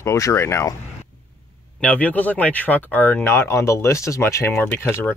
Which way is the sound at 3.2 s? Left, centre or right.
Left.